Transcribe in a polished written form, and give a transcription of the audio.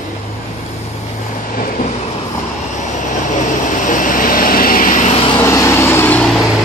(no speech)